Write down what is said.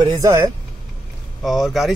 Brezza है और गाड़ी।